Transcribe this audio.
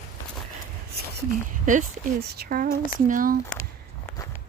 Excuse me. This is Charles Mill.